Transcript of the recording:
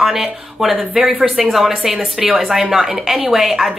On it. One of the very first things I want to say in this video is I am not in any way advocating